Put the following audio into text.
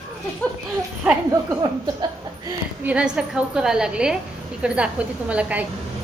हाय नको म्हणतो. विरांशला खाऊ करायला लागले. इकडे दाखवते तुम्हाला काय.